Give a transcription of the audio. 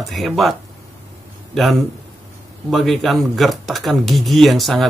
Hebat dan bagaikan gertakan gigi yang sangat.